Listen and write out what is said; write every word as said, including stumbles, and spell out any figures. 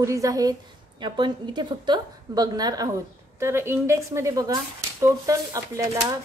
आहेत, आपण इथे फक्त बघणार आहोत. तर इंडेक्समध्ये बघा, टोटल आपल्याला.